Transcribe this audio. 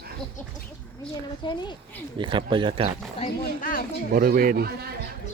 ไม่เย็นเอามาแค่นี้ นี่ครับบรรยากาศ บริเวณ